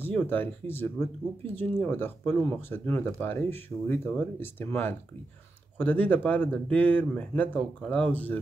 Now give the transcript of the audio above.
او تاریخي ضرورت وپیژني او د خپلو مقصدونو دپاره یې شعوري طور استعمال کړي. خو د دې دپاره د ډېر محنت او کړاو.